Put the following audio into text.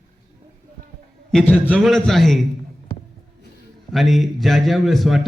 इथं जवळच आहे आणि ज्या ज्या वेळेस वाट.